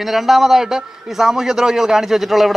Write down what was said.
പിന്നെ രണ്ടാമതായിട്ട് ഈ സാമൂഹ്യ ദ്രോഹികൾ കാണിച്ചു വെച്ചിട്ടുള്ള ഇവിടെ.